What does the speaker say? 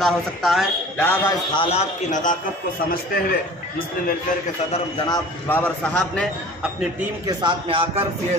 हो सकता है। लिहाजा इस हालात की नज़ाकत को समझते हुए मुस्लिम वेलफेयर के सदर जनाब बाबर साहब ने अपनी टीम के साथ में आकर CA।